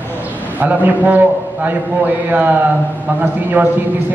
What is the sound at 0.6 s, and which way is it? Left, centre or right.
A man's voice, right.